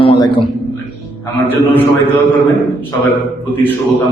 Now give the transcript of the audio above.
আলাইকুম। আমার জন্য সবাই দোয়া করবেন, সবার প্রতি শুভকামনা।